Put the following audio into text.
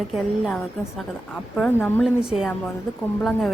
എല്ലാവർക്കും സ്വാഗതം. അപ്പോൾ നമ്മളിന്ന് ചെയ്യാൻ പോകുന്നത് കുമ്പളങ്ങ.